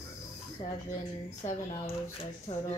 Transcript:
7 hours like total.